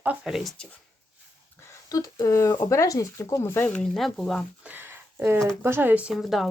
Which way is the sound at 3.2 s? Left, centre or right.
Left.